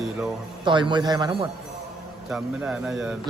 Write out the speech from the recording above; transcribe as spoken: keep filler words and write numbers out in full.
สี่โลครับ ต่อยมวยไทยมาทั้งหมด จำไม่ได้น่าจะ